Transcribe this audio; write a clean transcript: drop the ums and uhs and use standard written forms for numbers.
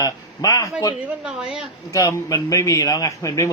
มา ทำไม กด เดี๋ยวนี้มันน้อยอ่ะ ก็มันไม่มีแล้วไงมันไม่เหมือน